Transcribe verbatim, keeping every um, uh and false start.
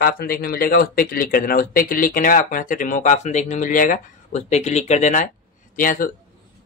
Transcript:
Option देखने को मिलेगा, उस पर क्लिक कर देना। उस पर क्लिक करने के बाद आपको यहाँ से रिमूव का ऑप्शन देखने को मिल जाएगा, उस पर क्लिक कर देना है। तो यहाँ से।